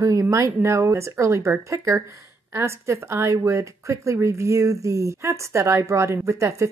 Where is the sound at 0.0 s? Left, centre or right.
Right.